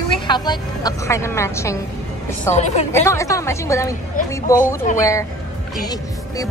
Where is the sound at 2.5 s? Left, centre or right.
Left.